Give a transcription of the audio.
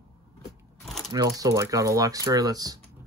We also like got a Luxray. Let's